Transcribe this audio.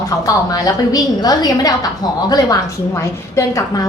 เถาเป่ามาแล้วไปวิ่ง แล้วก็คือยังไม่ได้เอากลับหอก็เลยวางทิ้งไว้ เดินกลับมา